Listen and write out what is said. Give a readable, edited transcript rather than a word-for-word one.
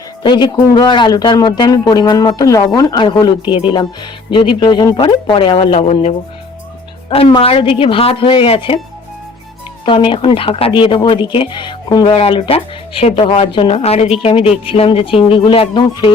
তো এই যে কুমড়ো আর আলুটার মধ্যে আমি পরিমাণ মতো লবণ আর হলুদ দিয়ে দিলাম, যদি প্রয়োজন পড়ে পরে আবার লবণ দেবো। আর মার ওদিকে ভাত হয়ে গেছে, তো আমি এখন ঢাকা দিয়ে দেবো ওদিকে কুমড়ো আর আলুটা সেদ্ধ হওয়ার জন্য। আর এদিকে আমি দেখছিলাম যে চিংড়িগুলো একদম ফ্রেশ।